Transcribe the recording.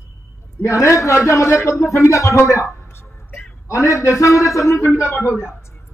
मी अनेक राज्यामध्ये तज्ञ समित्या पाठवल्या, अनेक देशामध्ये तज्ञ समित्या पाठवल्या.